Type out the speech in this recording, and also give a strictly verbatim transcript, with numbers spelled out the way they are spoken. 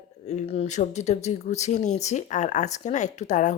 সবজি টবজি গুছিয়ে নিয়েছি। আর আজকে না একটু তাড়াহুড়ো।